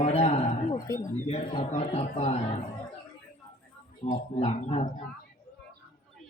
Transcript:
ได้ บ่เป็น ดีเกตตัดต่อจับไป ออกหลังครับ